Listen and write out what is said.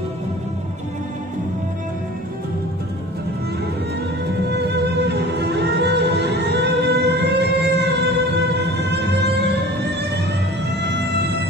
(no speech)